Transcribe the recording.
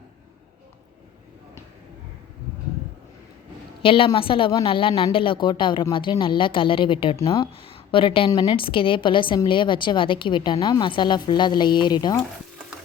எல்லா மசாலாவும் நல்லா நண்டில் கோட் ஆகிற மாதிரி நல்லா கலரி விட்டுடணும். ஒரு 10 மினிட்ஸ்க்கு இதே போல் சிம்லேயே வச்சு வதக்கி விட்டோன்னா மசாலா ஃபுல்லாக அதில் ஏறிடும்.